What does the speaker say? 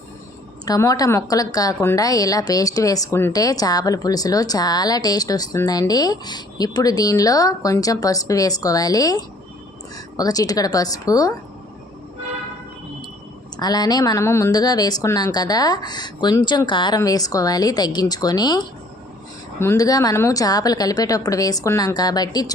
Tomato ముక్కలకు కాకుండా ఇలా పేస్ట్ వేసుకుంటే చేపల పులుసులో చాలా టేస్ట్ వస్తుందండి. ఇప్పుడు దీనిలో కొంచెం పసుపు వేసుకోవాలి, ఒక చిటికెడు పసుపు. అలానే మనము ముందుగా వేసుకున్నాం కదా, కొంచెం కారం వేసుకోవాలి తగ్గించుకొని. ముందుగా మనము చేపలు కలిపేటప్పుడు వేసుకున్నాం కాబట్టి.